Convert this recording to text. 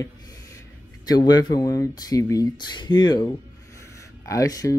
The living room TV 2. I'll show you.